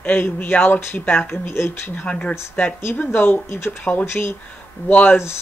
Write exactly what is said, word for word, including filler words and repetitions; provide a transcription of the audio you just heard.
a reality back in the eighteen hundreds that even though Egyptology was